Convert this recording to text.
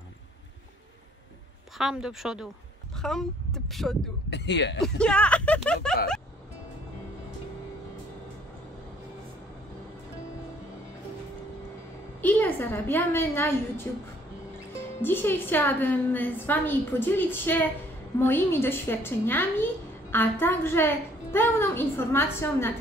Pcham do przodu. Pcham do przodu. Yeah. No tak. Ile zarabiamy na YouTube? Dzisiaj chciałabym z Wami podzielić się moimi doświadczeniami, a także pełną informacją na